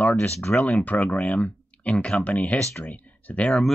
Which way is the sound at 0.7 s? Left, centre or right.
Left.